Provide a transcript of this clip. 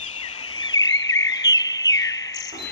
(no speech)